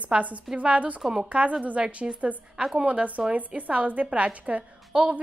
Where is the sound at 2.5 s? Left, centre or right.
Right.